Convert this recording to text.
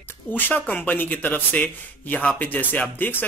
Usha company की तरफ से यहाँ पे जैसे आप देख सकते।